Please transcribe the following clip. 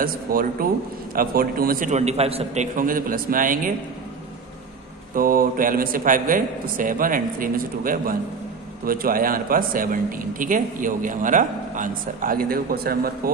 42। अब 42 में से 25 सब्ट्रैक्ट होंगे तो प्लस में आएंगे, तो 12 में से 5 गए तो 7 एंड 3 में से 2 गए 1, तो बच्चों आया हमारे पास 17। ठीक है, ये हो गया हमारा आंसर। आगे देखो क्वेश्चन नंबर 4।